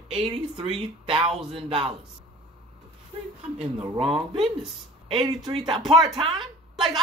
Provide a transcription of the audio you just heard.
$83,000. I'm in the wrong business. 83,000 part-time? Like,